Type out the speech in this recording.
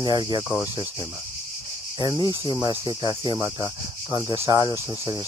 Ενεργειακό σύστημα. Εμείς είμαστε τα θύματα των δυσάρεστων.